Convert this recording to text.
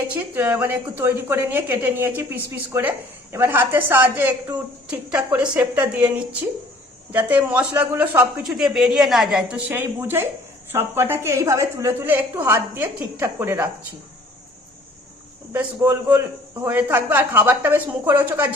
মানে একটু তৈরি করে নিয়ে কেটে নিয়েছি পিস পিস করে। এবার হাতের সাহায্যে একটু ঠিকঠাক করে শেপটা দিয়ে নিচ্ছি, যাতে মশলাগুলো সব কিছু দিয়ে বেরিয়ে না যায়। তো সেই বুঝেই সব কটাকে এইভাবে তুলে তুলে একটু হাত দিয়ে ঠিকঠাক করে রাখছি। বেশ গোল গোল হয়ে থাকবে আর খাবারটা বেশ মুখরোচক আর।